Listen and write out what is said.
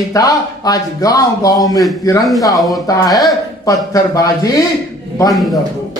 था, आज गांव गांव में तिरंगा होता है, पत्थरबाजी बंद हो।